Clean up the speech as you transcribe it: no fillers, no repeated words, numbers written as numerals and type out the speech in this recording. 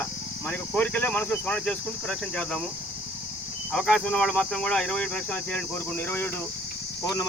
మన యొక్క కోరికలే మనసులో స్మరణ చేసుకుంటూ ప్రదక్షిణ చేద్దాము. అవకాశం ఉన్న వాళ్ళు మాత్రం కూడా 27 ప్రదక్షిణ చేయాలని కోరుకుంటున్నాం. 27 పౌర్ణమి.